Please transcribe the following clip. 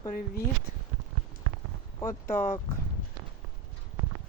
Привіт. Отак.